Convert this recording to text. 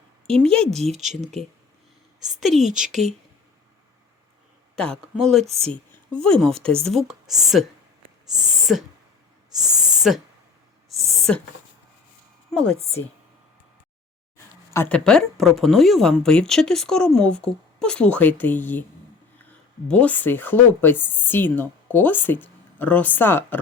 Ім'я дівчинки. Стрічки. Так, молодці. Вимовте звук С. С. С. С. Молодці. А тепер пропоную вам вивчити скоромовку. Послухайте її. Босий хлопець сіно косить, роса.